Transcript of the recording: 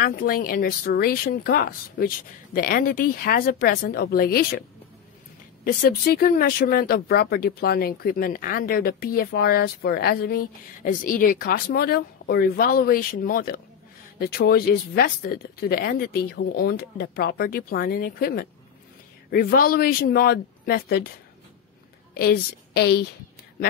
Dismantling and restoration costs, which the entity has a present obligation. The subsequent measurement of property, plant and equipment under the PFRS for SME is either cost model or revaluation model. The choice is vested to the entity who owned the property, plant and equipment. Revaluation method is a